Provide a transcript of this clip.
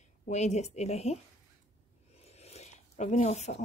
وادي أسئلة اهي، ربنا يوفقهم.